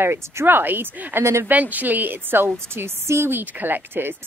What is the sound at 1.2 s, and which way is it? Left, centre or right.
Speech, right.